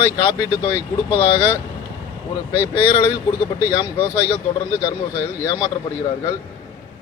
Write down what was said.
காப்பீட்டுத் தொகை கொடுப்பதாக ஒரு பெயரளவில் கொடுக்கப்பட்டு விவசாயிகள் தொடர்ந்து கரும்பு விவசாயிகள் ஏமாற்றப்படுகிறார்கள்.